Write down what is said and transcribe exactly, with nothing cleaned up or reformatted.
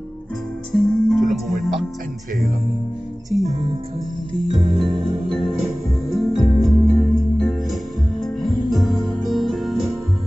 ชุดลำโพงเป็น Plug and Play ครับ ที่อยู่คนเดียว